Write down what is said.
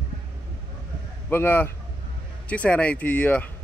Vâng, chiếc xe này thì